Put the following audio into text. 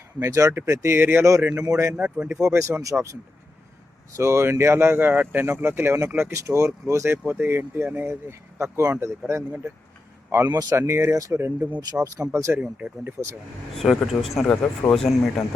Majority ప్రతి ఏరియాలో రెండు మూడు అయినా 24/7 షాప్స్ ఉంటాయి. సో ఇండియాలాగా 10 ఓ క్లాక్కి, 11 ఓ క్లాక్కి స్టోర్ క్లోజ్ అయిపోతే ఏంటి అనేది తక్కువ ఉంటుంది ఇక్కడ. ఎందుకంటే ఆల్మోస్ట్ అన్ని ఏరియాస్లో రెండు మూడు షాప్స్ కంపల్సరీ ఉంటాయి 24/7. సో ఇక్కడ చూస్తున్నారు కదా, ఫ్రోజన్ మీట్ అంతా.